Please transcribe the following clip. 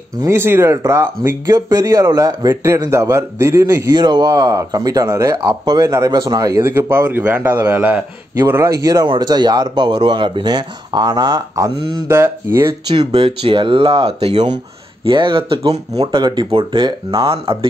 Music டைரக்டராக மிகப்பெரிய அளவில் வெற்றி அடைந்த அவர் திடீர்னு ஹீரோவாக கமிட் ஆனார். அப்போவே நிறைய பேர் சொன்னாங்க, எதுக்குப்பா அவருக்கு வேண்டாத வேலை, இவரெல்லாம் ஹீரோவாக நடித்தா யாருப்பா வருவாங்க அப்படின்னு. ஆனால் அந்த ஏச்சு பேச்சு எல்லாத்தையும் ஏகத்துக்கும் மூட்டை கட்டி போட்டு நான் அப்படி.